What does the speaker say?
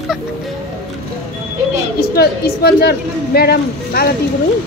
Sponsor madam Malati Gurung.